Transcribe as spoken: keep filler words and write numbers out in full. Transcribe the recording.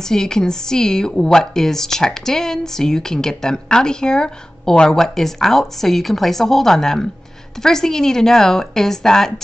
So you can see what is checked in, so you can get them out of here, or what is out, so you can place a hold on them. The first thing you need to know is that